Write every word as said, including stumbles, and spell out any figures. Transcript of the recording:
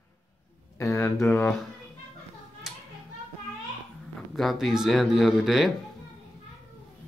And uh, I got these in the other day.